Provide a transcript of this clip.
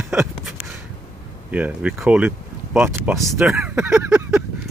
Yeah, we call it butt buster.